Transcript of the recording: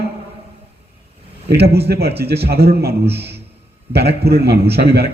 এটা বুঝতে পারছি যে সাধারণ মানুষ, ব্যারাকপুরের মানুষ, আমি।